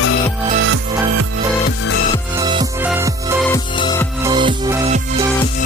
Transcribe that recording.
(no speech)